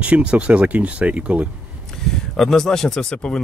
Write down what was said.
Чим це все закінчиться і коли? Однозначно, це все повинно.